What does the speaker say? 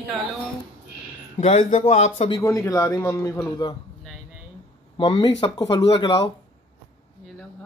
Guys देखो आप सभी को नहीं खिला रही मम्मी फलूदा। नहीं नहीं मम्मी सबको फलूदा खिलाओ। ये लो।